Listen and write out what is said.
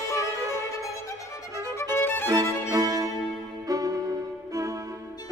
(no speech)